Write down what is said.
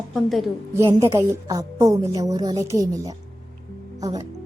അപ്പം തരൂ. എന്റെ കയ്യിൽ അപ്പവുമില്ല, ഒരൊലക്കയുമില്ല. അവർ.